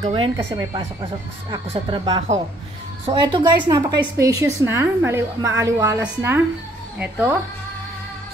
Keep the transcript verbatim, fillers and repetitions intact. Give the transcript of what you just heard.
Gawin kasi may pasok ako sa trabaho. So, eto guys, napaka-spacious na, maaliwalas na. Eto.